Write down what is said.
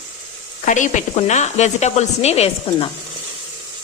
కడిగి పెట్టుకున్న వెజిటబుల్స్ని వేసుకుందాం.